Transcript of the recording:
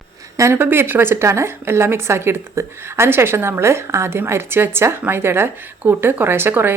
ഞാനിപ്പോൾ ബീറ്റർ വെച്ചിട്ടാണ് എല്ലാം മിക്സാക്കി എടുത്തത്. അതിനുശേഷം നമ്മൾ ആദ്യം അരിച്ച് വെച്ച മൈദയുടെ കൂട്ട് കുറേശ്ശെ.